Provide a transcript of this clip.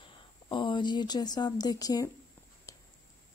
और ये ड्रेस आप देखें।